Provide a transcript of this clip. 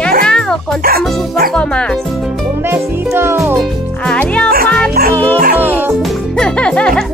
Mañana os contamos un poco más. Un besito. Adiós, papi.